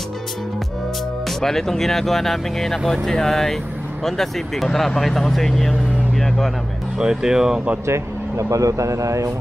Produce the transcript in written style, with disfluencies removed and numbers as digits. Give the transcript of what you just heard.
Bale, itong ginagawa namin ngayon na kotse ay Honda Civic. So, tara, pakita ko sa inyo yung ginagawa namin. So ito yung kotse. Nabalutan na yung